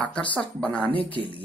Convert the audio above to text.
आकर्षक बनाने के लिए।